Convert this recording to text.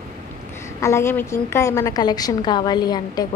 అలాగే మీకు ఇంకా ఏమైనా కలెక్షన్ కావాలి అంటే.